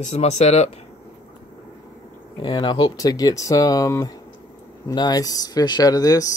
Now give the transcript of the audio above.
This is my setup, and I hope to get some nice fish out of this.